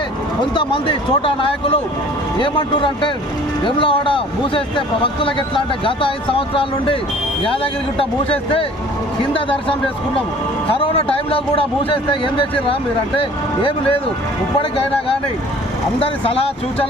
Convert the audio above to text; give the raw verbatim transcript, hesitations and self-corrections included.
కొంతమంది చోటా నాయకులు ఏమంటున్నారంటే, వేములవాడ మూసేస్తే భక్తులకు ఎట్లా అంటే, గత ఐదు సంవత్సరాల నుండి యాదగిరిగుట్ట మూసేస్తే కింద దర్శనం చేసుకున్నాం. కరోనా టైంలో కూడా మూసేస్తే ఏం చేసిర్రా మీరంటే, ఏమి లేదు. ఇప్పటికైనా కానీ అందరి సలహా సూచనలు.